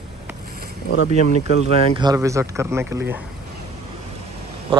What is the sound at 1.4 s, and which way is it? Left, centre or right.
Speech, centre.